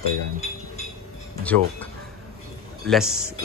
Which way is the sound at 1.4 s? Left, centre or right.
Centre.